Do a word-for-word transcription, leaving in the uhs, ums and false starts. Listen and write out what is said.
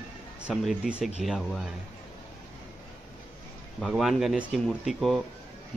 समृद्धि से घिरा हुआ है। भगवान गणेश की मूर्ति को।